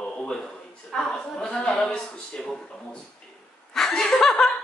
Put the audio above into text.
覚えた方がいいですよ。村さんがアラベスクして僕が持つっていう。